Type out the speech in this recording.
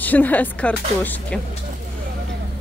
Начиная с картошки.